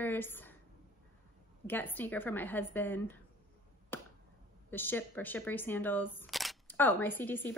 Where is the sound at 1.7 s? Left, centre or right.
Centre.